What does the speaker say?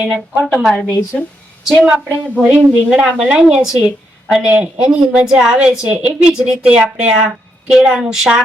એને કટ મારી દઈશું. જેમ આપણે ભરીને રીંગણા બનાવીએ છીએ અને એની મજા આવે છે, એવી જ રીતે આપણે આ કેળાનું શાક.